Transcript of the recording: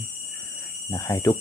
นะให้ทุก